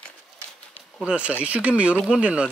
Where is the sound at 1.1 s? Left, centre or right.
Right.